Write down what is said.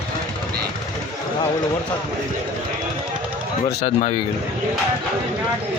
હા, ઓલો વરસાદમાં આવી ગયેલું.